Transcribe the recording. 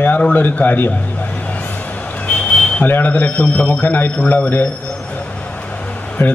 പറയാറുള്ളൊരു കാര്യം, മലയാളത്തിലെ ഏറ്റവും പ്രമുഖനായിട്ടുള്ള ഒരു